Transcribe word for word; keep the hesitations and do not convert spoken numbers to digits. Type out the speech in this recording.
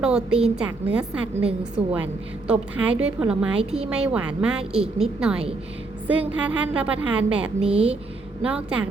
ปรตีนจากเนื้อสัตว์หนึ่งส่วน ตบท้ายด้วยผลไม้ที่ไม่หวานมากอีกนิดหน่อย ซึ่งถ้าท่านรับประทานแบบนี้ นอกจาก